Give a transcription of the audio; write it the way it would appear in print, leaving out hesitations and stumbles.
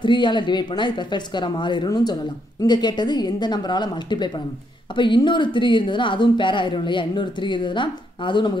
3ஆல் divide பண்ணால் இது perfect ஸ்கொயராக மாறிடும்னு சொல்லலாம். இங்கே கேட்டது எந்த நம்பரால் மல்டிப்ளை பண்ணணும். அப்போ இன்னொரு 3 இருந்ததுன்னா அதுவும் பேர் ஆயிரும் இல்லையா? இன்னொரு 3 இருந்ததுன்னா அதுவும் நமக்கு.